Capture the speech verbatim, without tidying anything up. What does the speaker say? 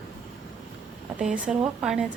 आता हे सर्व पाण्याचं.